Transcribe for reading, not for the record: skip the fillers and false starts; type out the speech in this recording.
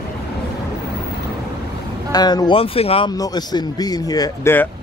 And one thing I'm noticing being here, there